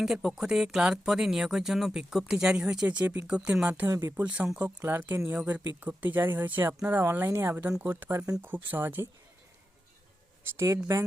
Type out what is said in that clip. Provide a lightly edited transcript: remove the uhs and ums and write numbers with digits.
ব্যাংকের পক্ষ থেকে ক্লার্ক পদে নিয়োগের জন্য বিজ্ঞপ্তি জারি হয়েছে, যে বিজ্ঞপ্তির মাধ্যমে বিপুল সংখ্যক ক্লার্কের নিয়োগের বিজ্ঞপ্তি জারি হয়েছে। আপনারা অনলাইনে আবেদন করতে পারবেন খুব সহজেই। State bank.